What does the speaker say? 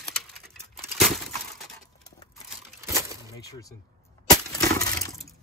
Make sure it's in.